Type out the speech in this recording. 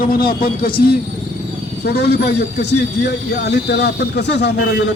म्हणून आपण कशी सोडवली पाहिजेत, कशी जी आली त्याला आपण कसं सामोरं गेलं.